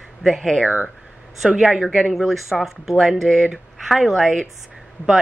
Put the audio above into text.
the hair. So yeah, you're getting really soft blended highlights, but